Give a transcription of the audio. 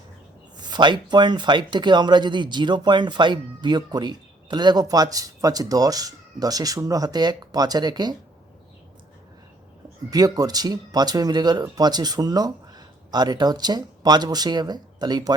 5.5 থেকে আমরা যদি 0.5 বিয়োগ করি, তাহলে দেখো 5 5 10, 10-এ 0 হাতে 1, 5 আর 1-এ বিয়োগ করছি, 5 হয়ে মিলে গেল, 5-এ 0, আর এটা হচ্ছে 5 বসে যাবে। তাহলে এই পয়েন্ট।